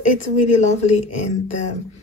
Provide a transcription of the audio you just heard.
It's really lovely in the